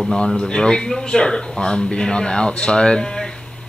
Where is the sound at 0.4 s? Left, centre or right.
Centre.